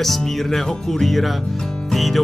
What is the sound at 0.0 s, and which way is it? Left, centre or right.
Music, centre.